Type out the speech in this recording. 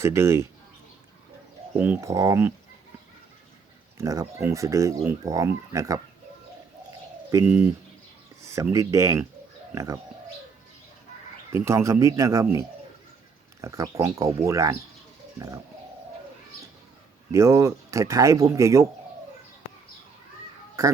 สะเดย องค์พร้อม นะครับ องค์สะเดยองค์พร้อมนะครับ เป็น สำริดแดงนะครับ เป็นทองสำริดนะครับนี่ นะครับของเก่าโบราณ นะครับ เดี๋ยวท้ายๆผมจะยก